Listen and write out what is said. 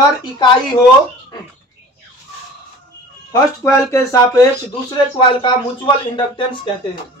इकाई हो, first coil के सापेक्ष दूसरे कॉइल का म्यूचुअल इंडक्टेंस कहते हैं।